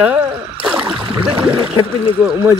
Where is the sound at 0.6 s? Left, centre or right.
Centre.